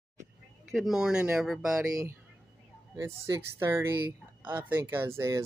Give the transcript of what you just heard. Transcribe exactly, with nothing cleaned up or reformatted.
Good morning, everybody. It's six thirty. I think Isaiah's